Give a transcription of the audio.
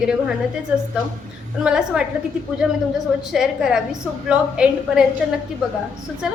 वगैरे वाहणं तेच असतं. पण मला असं वाटलं की ती पूजा मी तुमच्यासोबत शेअर करावी. सो ब्लॉग एंडपर्यंत नक्की बघा. सो चला.